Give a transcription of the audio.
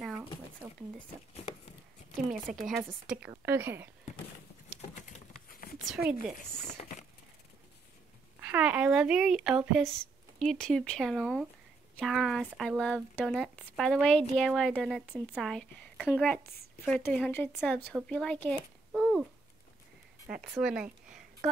Now, let's open this up. Give me a second, it has a sticker. Okay. Let's read this. Hi, I love your LPS YouTube channel. Yes, I love donuts. By the way, DIY donuts inside. Congrats for 300 subs. Hope you like it. Ooh. That's when I got.